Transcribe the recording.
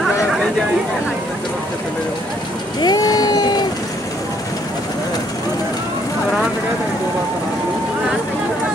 नहीं जाएंगे, चलो चले जाओ। आराम से कहते हैं दो बार।